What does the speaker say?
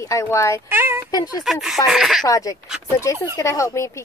Pinterest inspired project. So Jason's going to help me.